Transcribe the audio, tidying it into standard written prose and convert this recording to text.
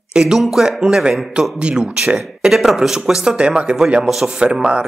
È dunque un evento di luce ed è proprio su questo tema che vogliamo soffermarci.